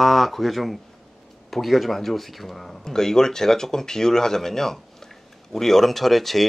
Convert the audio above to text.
그게 좀 보기가 좀 안 좋을 수 있구나. 그러니까 이걸 제가 조금 비유를 하자면요. 우리 여름철에 제일